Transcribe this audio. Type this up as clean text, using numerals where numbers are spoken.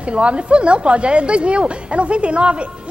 quilômetros. Ele falou, não, Cláudia, é 2.000, é 99.